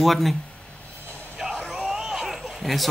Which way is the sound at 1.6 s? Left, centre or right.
Centre.